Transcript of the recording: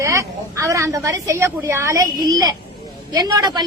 அவர் அந்த மாதிரி செய்யக்கூடிய ஆளே இல்ல. என்னோட பள்ளி.